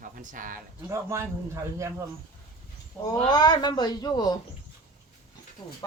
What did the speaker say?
เข้าพรรษาแหละ มันดอกไม้คุณเขาเฮียงเพิ่ม โอ้ยมันบ่อยู่